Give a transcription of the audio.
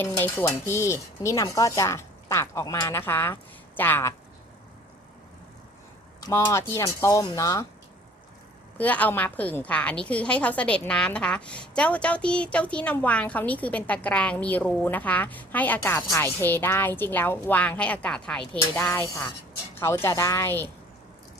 ในส่วนที่นี่นำก็จะตักออกมานะคะ จาก หม้อที่นำต้มเนาะ เพื่อเอามาผึ่งค่ะ อันนี้คือให้เขาเสด็จน้ำนะคะ เจ้าที่นำวางเขานี่คือเป็นตะแกรงมีรูนะคะ ให้อากาศถ่ายเทได้ จริงแล้ววางให้อากาศถ่ายเทได้ค่ะ เขาจะได้